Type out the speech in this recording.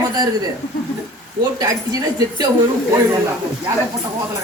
தான் இருக்குது. போட்டு அடிச்சுன்னா செத்தே போயிடும், போயிடும். ஏகப்பட்ட கோதல.